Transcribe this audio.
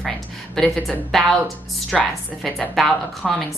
But if it's about stress, if it's about a calming